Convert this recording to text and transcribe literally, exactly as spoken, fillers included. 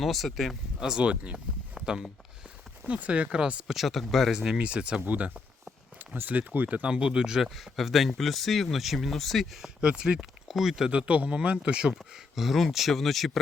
Вносити азотні. Там, ну, це якраз початок березня місяця буде. Слідкуйте, там будуть вже вдень плюси, вночі мінуси. І от слідкуйте до того моменту, щоб ґрунт ще вночі.